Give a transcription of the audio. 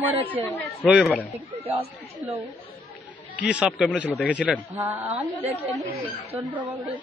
মরেছে। রবিবারে। দিক থেকে আসতেছিল। কি সাপ কামড়েছিল দেখেছিলেন? হ্যাঁ, আমি দেখিনি। চন্দ্রবাবু।